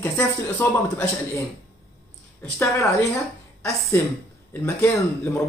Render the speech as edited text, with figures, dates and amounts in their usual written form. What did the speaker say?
كثافة الإصابة ما تبقاش قلقان. اشتغل عليها، قسم المكان.